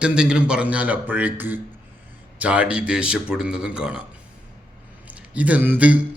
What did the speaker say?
മറ്റെന്തെങ്കിലും പറഞ്ഞാൽ അപ്പോഴേക്ക് ചാടി ദേഷ്യപ്പെടുന്നതും കാണാം. ഇതെന്ത്?